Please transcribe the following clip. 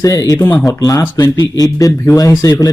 এইটো মাহত last 28 date view আহিছে এইফালে।